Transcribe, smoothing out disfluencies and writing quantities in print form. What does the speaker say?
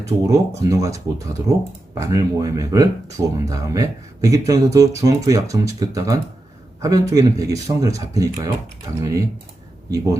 쪽으로 건너가지 못하도록 마늘 모양맥을 두어 놓은 다음에 백 입장에서도 중앙 쪽의 약점을 지켰다간 하변 쪽에 있는 백이 수상전을 잡히니까요. 당연히 이번